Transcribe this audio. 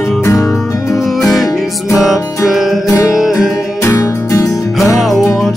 Ease my pain. I want.